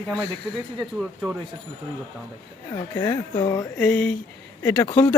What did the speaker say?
ক্যামেরায় দেখতে পেয়েছি যে চোর এসেছিল চুরি করতে আমার ব্যাগটা। ওকে, তো এটা খুলতে।